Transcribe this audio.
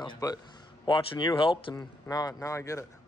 But watching you helped, and now I get it.